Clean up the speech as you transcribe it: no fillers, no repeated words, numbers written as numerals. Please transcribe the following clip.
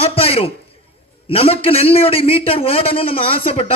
ஆயிரும். நமக்கு நன்மையோட மீட்டர் ஓடணும் நம்ம ஆசைப்பட்டா.